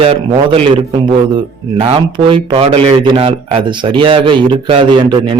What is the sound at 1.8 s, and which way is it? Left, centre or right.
A man's voice, centre.